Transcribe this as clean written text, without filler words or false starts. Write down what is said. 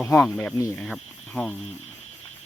ห้องแบบนี้นะครับ ห้อง